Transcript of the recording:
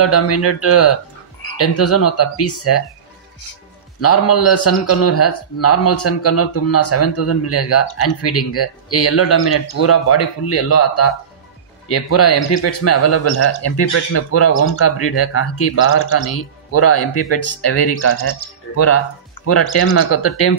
Dominate 10,000 होता piece है। Normal सन कनूर है, नॉर्मल सन कनूर तुमना 7,000 मिलेगा हैंड फीडिंग। ये येलो डोमिनेट पूरा body full yellow आता। ये पूरा MP pets में अवेलेबल है। MP pets में पूरा ओम का ब्रीड है, कहाँ की बाहर का नहीं, पूरा MP pets एवेरी का है। पूरा पूरा टेम में को तो टेम।